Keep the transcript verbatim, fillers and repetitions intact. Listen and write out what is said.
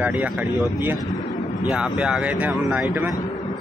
गाड़ियाँ खड़ी होती है। यहाँ पे आ गए थे हम नाइट में।